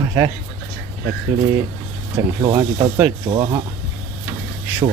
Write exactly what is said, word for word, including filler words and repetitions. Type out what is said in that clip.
Thế cái đi整路哈就到这桌哈。